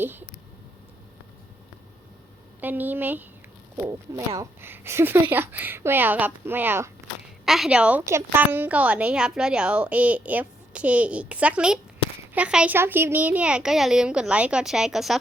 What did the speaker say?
อันนี้ไหมโอ้ไม่เอา ไม่เอา ไม่เอาครับ ไม่เอา อ่ะ เดี๋ยวเก็บตังค์ก่อนนะครับ แล้วเดี๋ยว AFK อีกสักนิด ถ้าใครชอบคลิปนี้เนี่ย ก็อย่าลืมกดไลค์ กดแชร์ กด